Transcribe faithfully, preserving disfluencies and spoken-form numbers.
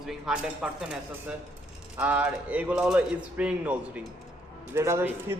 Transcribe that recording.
Ring hundred percent S S. আর এগুলো হলো spring nose ring, যেটা।